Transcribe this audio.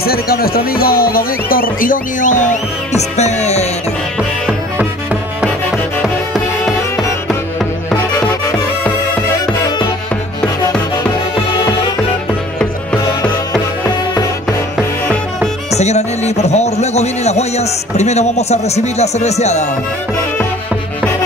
Cerca nuestro amigo don Héctor Idonio Quispe. Señora Nelly, por favor, luego vienen las huellas. Primero vamos a recibir la cerveceada.